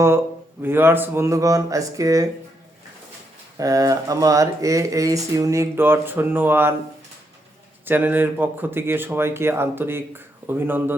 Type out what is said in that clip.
Viewers বন্ধুগণ, আজকে আমার AHunique.01 চ্যানেলের পক্ষ থেকে সবাইকে আন্তরিক অভিনন্দন।